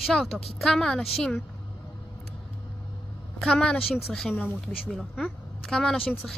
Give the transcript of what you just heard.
אותו, כי כמה אנשים צריכים למות בשבילו? כמה אנשים צריכים